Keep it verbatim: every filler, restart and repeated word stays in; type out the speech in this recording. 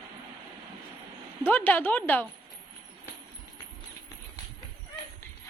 দৌড় দাও, দৌড় দাও।